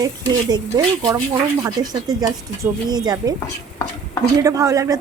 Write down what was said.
খেয়ে দেখবে, গরম গরম ভাতের সাথে জাস্ট জমিয়ে যাবে। ভিডিওটা ভালো লাগলে।